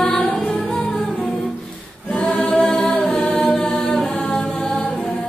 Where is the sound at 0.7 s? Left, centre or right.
Centre.